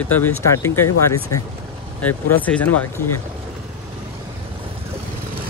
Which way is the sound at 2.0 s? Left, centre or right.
Centre.